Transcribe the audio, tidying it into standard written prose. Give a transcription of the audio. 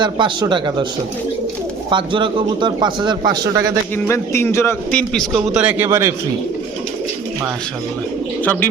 500 টাকা দর্শক, 5 জোড়া কবুতর 5500 টাকা দিয়ে কিনবেন, 3 জোড়া 3 পিস কবুতর একেবারে ফ্রি। মাশাআল্লাহ, সব ডিম।